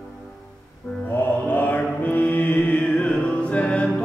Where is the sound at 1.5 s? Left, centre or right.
Left.